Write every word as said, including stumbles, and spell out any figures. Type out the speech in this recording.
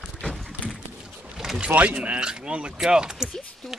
He's biting at it. He won't let go. Is he stupid?